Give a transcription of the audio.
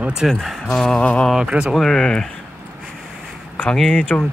아무튼 그래서 오늘 강의 좀.